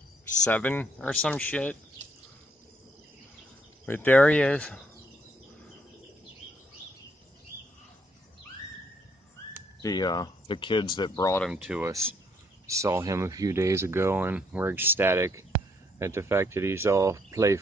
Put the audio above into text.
7 or some shit. But there he is. The kids that brought him to us saw him a few days ago and were ecstatic at the fact that he's all